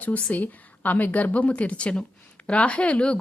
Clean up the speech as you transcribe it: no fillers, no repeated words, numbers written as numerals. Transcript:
చూసి ఆమె గర్భము తెరిచెను. రాహేలు.